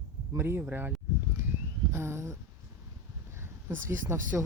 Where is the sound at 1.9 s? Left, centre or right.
Right.